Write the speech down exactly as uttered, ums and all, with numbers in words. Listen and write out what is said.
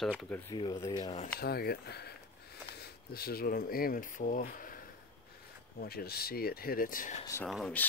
Set up a good view of the uh, target. This is what I'm aiming for. I want you to see it hit it. So let me